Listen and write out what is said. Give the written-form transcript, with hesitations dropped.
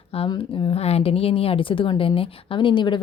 ആ ആന്റണിയെ നീ അടിച്ചത് കൊണ്ട് തന്നെ അവൻ ഇന്നിവിടെ.